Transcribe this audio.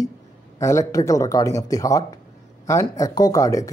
electrical recording of the heart, and echocardiography.